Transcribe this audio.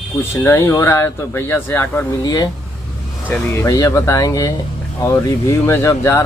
कुछ नहीं हो रहा है तो भैया से आकर मिलिए। चलिए। भैया बताएंगे। और रिव्यू में जब जा।